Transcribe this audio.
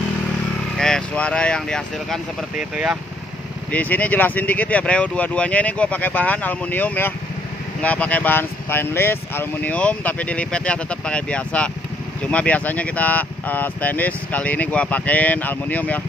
Oke, suara yang dihasilkan seperti itu ya. Di sini jelasin dikit ya, Breo, dua-duanya ini gue pakai bahan aluminium ya. Nggak pakai bahan stainless, aluminium, tapi dilipet ya, tetap pakai biasa. Cuma biasanya kita stainless, kali ini gua pakein aluminium ya.